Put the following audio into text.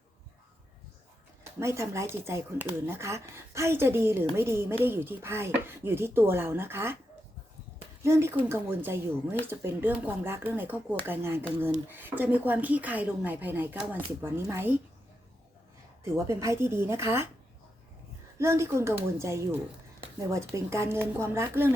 ไม่ทำร้ายจิตใจคนอื่นนะคะไพ่จะดีหรือไม่ดีไม่ได้อยู่ที่ไพ่อยู่ที่ตัวเรานะคะ เรื่องที่คุณกังวลใจอยู่ไม่ว่าจะเป็นเรื่องความรักเรื่องในครอบครัวการงานการเงิน จะมีความคลี่คลายลงในภายใน 9 วัน 10 วันนี้ไหม ถือว่าเป็นไพ่ที่ดีนะคะ เรื่องที่คุณกังวลใจอยู่ ไม่ว่าจะเป็นการเงินความรักเรื่อง